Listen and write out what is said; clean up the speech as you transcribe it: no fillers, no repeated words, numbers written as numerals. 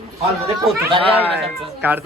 हॉलमध्ये फोटो. काढतो.